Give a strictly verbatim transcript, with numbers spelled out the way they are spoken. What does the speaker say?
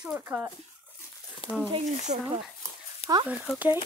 Shortcut. I'm taking the shortcut. Huh? But okay.